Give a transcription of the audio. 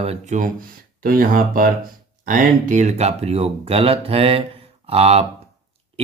बच्चों। तो यहाँ पर एन टेल का प्रयोग गलत है। आप।